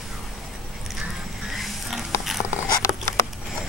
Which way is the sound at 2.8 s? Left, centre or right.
Left.